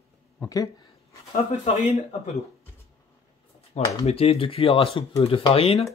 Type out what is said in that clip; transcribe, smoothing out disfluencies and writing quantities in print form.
Ok. Un peu de farine, un peu d'eau. Voilà, vous mettez 2 cuillères à soupe de farine.